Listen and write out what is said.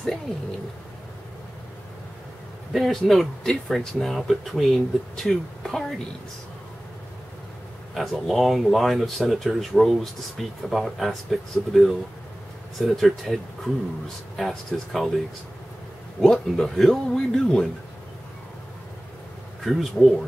Insane. There's no difference now between the two parties. As a long line of senators rose to speak about aspects of the bill, Senator Ted Cruz asked his colleagues, "What in the hell are we doing?" Cruz warned.